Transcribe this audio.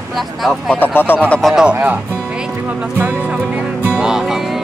Foto, foto, foto, foto. 15 tahun di Saudi.